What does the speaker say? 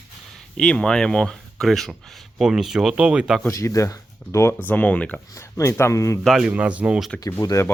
І маємо кришу. Повністю готовий, також їде до замовника. Ну і там далі в нас знову ж таки буде.